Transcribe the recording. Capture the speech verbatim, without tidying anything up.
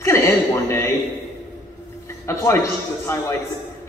It's gonna end one day. That's why Jesus highlights it.